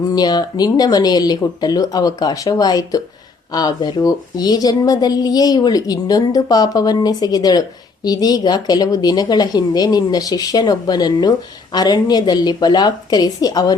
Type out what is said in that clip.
ನಿನ್ನ ಮನೆಯಲ್ಲಿ ಹುಟ್ಟಲು ಅವಕಾಶವಾಯಿತು. ಆದರೂ ಈ ಜನ್ಮದಲ್ಲಿಯೇ ಇವಳು ಇನ್ನೊಂದು ಪಾಪವನ್ನೆಸಗಿದಳು. ಇದೀಗ ಕೆಲವು ದಿನಗಳ ಹಿಂದೆ ನಿನ್ನ ಶಿಷ್ಯನೊಬ್ಬನನ್ನು ಅರಣ್ಯದಲ್ಲಿ ಬಲಾತ್ಕರಿಸಿ ಅವನ.